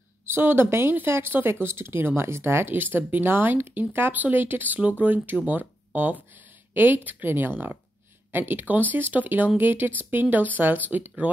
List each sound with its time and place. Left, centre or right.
0.2 s a woman's voice: right